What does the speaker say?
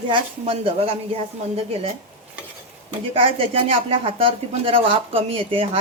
Gas मंद, बघा मी gas मंद केलाय, म्हणजे काय त्याच्याने आपल्या हातावरती पण जरा वाफ कमी येते. हात.